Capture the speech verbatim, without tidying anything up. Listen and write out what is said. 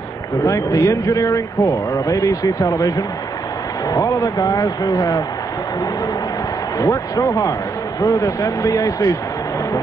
To thank the engineering corps of A B C Television, all of the guys who have worked so hard through this N B A season.